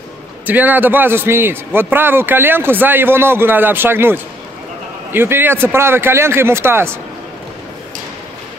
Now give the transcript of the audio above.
Тебе надо базу сменить. Вот правую коленку за его ногу надо обшагнуть. И упереться правой коленкой ему в таз.